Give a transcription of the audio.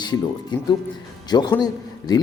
ছিল, কিন্তু যখনই।